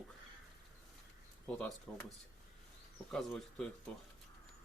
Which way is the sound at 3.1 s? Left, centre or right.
Centre.